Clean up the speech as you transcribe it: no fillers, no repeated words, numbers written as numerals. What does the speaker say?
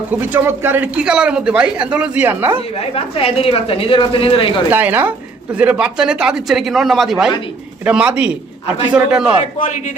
খুবই চমৎকার। এটা কি কালারের মধ্যে ভাই? অ্যান্ডালুজিয়ান না? জি ভাই, বাচ্চা এদেরই বাচ্চা, নিজের বাচ্চা নিজেরাই করে। তাই না? তো যেটা বাচ্চা নেই তা দিচ্ছে, এটা কি নর না মাদি ভাই? মাদি। এটা মাদি, আর পিছনেটা নর। কোয়ালিটি।